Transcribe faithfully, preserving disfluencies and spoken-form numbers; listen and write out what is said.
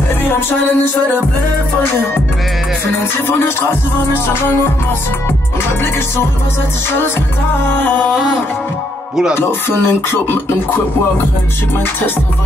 Baby, am Scheinen, ich werde blind von dir. Finanziert von der Straße, war nicht so lange am Wasser. Und da blick ich zurück, was hat sich alles getan? Bruder. Lauf in den Club mit nem Crip Walk rein, schick mein Tester.